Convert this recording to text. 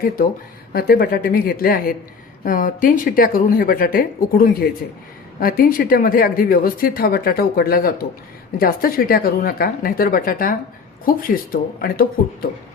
घेतो ते बटाटे मी घेतले आहेत. 3 शिट्ट्या करून हे बटाटे उकडून घ्यायचे. 3 शिट्ट्यामध्ये अगदी व्यवस्थित हा बटाटा उकडला जातो. जास्त शिट्ट्या करू नका, नाहीतर बटाटा खूप शिजतो आणि तो फुटतो.